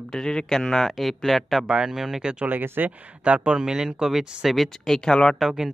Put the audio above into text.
Updated, কেননা এই প্লেয়ারটা বায়ার্ন মিউনিখে চলে গেছে। তারপর মিলিনকোভিচ সেভিচ, এই খেলোয়াড়টাও কিন্তু।